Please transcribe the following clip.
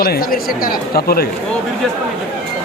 सातवलं.